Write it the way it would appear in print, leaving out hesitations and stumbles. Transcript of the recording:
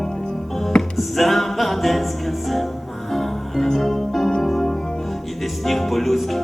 Западенська зима, йде сніг по-людськи.